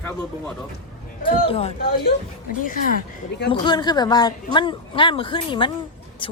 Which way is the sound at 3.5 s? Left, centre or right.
Centre.